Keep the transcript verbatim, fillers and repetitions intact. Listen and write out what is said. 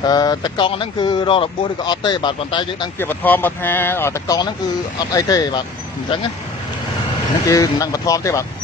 តកង់ហ្នឹងគឺរងរបួសឬក៏អត់ទេបាទប៉ុន្តែយើងដឹងជាបឋមថាតកង់ហ្នឹងគឺអត់អីទេបាទអញ្ចឹងហ្នឹងគឺមិនដឹងបឋមទេបាទ។